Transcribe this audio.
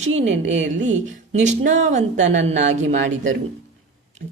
ನೆಲೆಯಲ್ಲಿ ನಿಷ್ಣಾವಂತನನ್ನಾಗಿ ಮಾಡಿದರು.